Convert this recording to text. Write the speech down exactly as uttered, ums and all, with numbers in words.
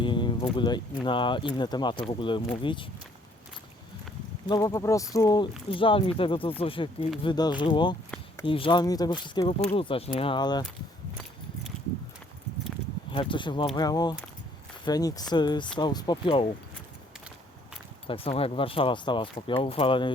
W ogóle na inne tematy w ogóle mówić. No bo po prostu żal mi tego, to co się wydarzyło i żal mi tego wszystkiego porzucać, nie? Ale jak to się mawiało, Feniks stał z popiołu. Tak samo jak Warszawa stała z popiołów, ale